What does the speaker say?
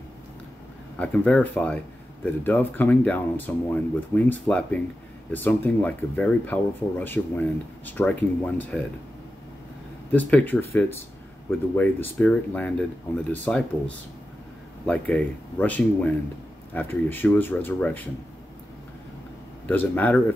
I can verify that a dove coming down on someone with wings flapping is something like a very powerful rush of wind striking one's head. This picture fits with the way the Spirit landed on the disciples like a rushing wind after Yeshua's resurrection. Does it matter if